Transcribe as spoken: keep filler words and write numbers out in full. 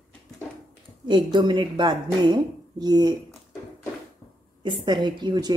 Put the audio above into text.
एक दो मिनट बाद में ये इस तरह की हो जाएगी।